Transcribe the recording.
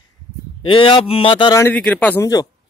ये आप माता रानी दी कृपा समझो।